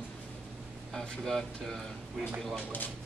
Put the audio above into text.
After that, we didn't get a lot going.